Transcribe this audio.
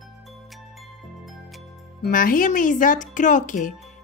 ما هي ميزات كروكي؟